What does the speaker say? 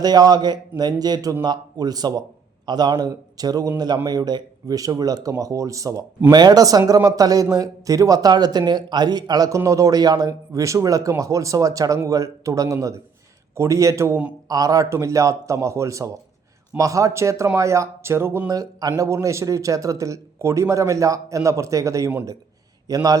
ജനതയാകെ നെഞ്ചേറ്റുന്ന ഉത്സവം, അതാണ് ചെറുകുന്നിലമ്മയുടെ വിഷുവിളക്ക് മഹോത്സവം. മേടസംക്രമത്തലേന്ന് തിരുവത്താഴത്തിന് അരി അളക്കുന്നതോടെയാണ് വിഷുവിളക്ക് മഹോത്സവ ചടങ്ങുകൾ തുടങ്ങുന്നത്. കൊടിയേറ്റവും ആറാട്ടുമില്ലാത്ത മഹോത്സവം. മഹാക്ഷേത്രമായ ചെറുകുന്ന് അന്നപൂർണേശ്വരി ക്ഷേത്രത്തിൽ കൊടിമരമില്ല എന്ന പ്രത്യേകതയുമുണ്ട്. എന്നാൽ